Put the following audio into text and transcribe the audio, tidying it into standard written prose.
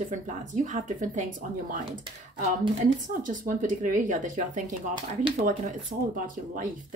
Different plans. You have different things on your mind, and it's not just one particular area that you are thinking of. I really feel like, you know, it's all about your life.